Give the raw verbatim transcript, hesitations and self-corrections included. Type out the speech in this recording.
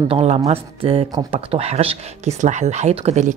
Dans la masse compacto حرش كيصلح للحيط وكذلك.